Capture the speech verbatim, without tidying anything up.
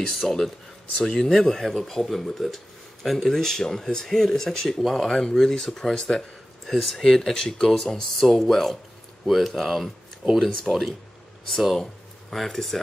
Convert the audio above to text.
Solid, so you never have a problem with it. And Elysion, his head is actually, wow, I am really surprised that his head actually goes on so well with um, Odin's body. So I have to say,